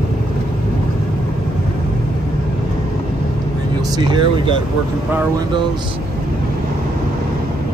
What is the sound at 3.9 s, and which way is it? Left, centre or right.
Speech, centre.